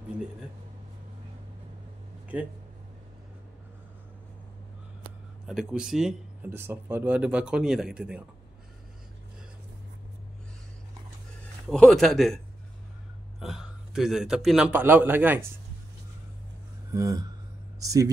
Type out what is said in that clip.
Bilik dia. Okey. Ada kursi, ada sofa dua, ada balkoni tak kita tengok. Oh, tak ada. Ha, tu je. Tapi nampak laut lah guys. Ha. Sea.